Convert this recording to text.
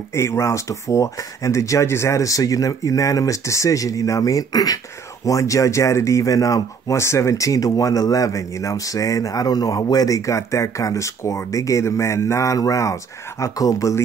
8 rounds to 4. And the judges had us a unanimous decision, you know what I mean? One judge added even 117 to 111, you know what I'm saying? I don't know where they got that kind of score. They gave the man 9 rounds. I couldn't believe.